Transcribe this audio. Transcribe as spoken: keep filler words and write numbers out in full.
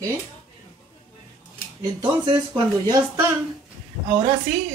¿Ok? Entonces, cuando ya están, ahora sí.